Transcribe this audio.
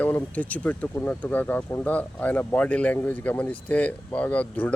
కేవలం తెచ్చిపెట్టుకున్నట్టుగా కాకుండా ఆయన బాడీ లాంగ్వేజ్ గమనిస్తే బాగా దృఢ.